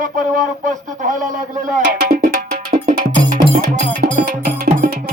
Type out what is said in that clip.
परिवार उपस्थित व्हायला लागलेला आहे.